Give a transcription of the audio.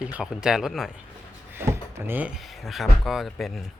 พี่ขอกุญแจรถหน่อย ตัวนี้นะครับก็จะเป็น